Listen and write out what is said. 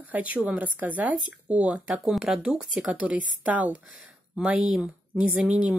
Хочу вам рассказать о таком продукте, который стал моим незаменимым.